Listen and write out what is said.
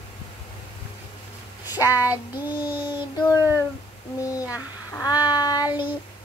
Syadidul mihali.